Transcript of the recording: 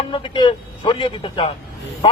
অন্যদিকে সরিয়ে দিতে চান।